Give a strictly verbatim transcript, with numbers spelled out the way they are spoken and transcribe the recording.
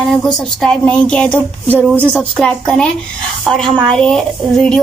Channel को subscribe नहीं किया है तो ज़रूर से सब्सक्राइब करें और हमारे वीडियो।